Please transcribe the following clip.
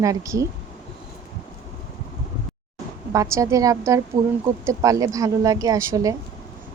আর কি। বাচ্চাদের আবদার পূরণ করতে পারলে ভালো লাগে আসলে।